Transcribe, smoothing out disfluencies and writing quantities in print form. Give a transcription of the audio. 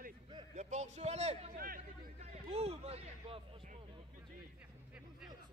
Y'a pas hors-jeu, allez. Ouh, bah, franchement.